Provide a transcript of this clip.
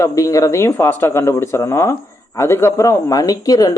அப்படிங்கிறதையும் ஃபாஸ்ட்டாக கண்டுபிடிச்சிடணும். அதுக்கப்புறம் மணிக்கு 2.